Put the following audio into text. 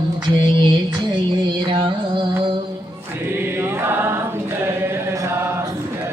Jay Jay Ram.